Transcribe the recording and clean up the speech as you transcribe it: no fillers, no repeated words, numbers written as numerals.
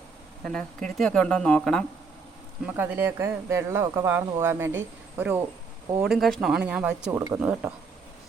പിന്നെ കിഴുത്തിയൊക്കെ ഉണ്ടോ എന്ന് നോക്കണം. നമുക്കതിലേക്ക് വെള്ളമൊക്കെ വാർന്നു പോകാൻ വേണ്ടി ഒരു ഓടും കഷ്ണമാണ് ഞാൻ വച്ച് കൊടുക്കുന്നത് കേട്ടോ.